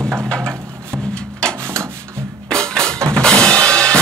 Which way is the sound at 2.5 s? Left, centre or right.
Centre.